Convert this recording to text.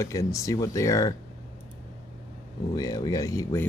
And see what they are. Oh yeah, we got a heat wave.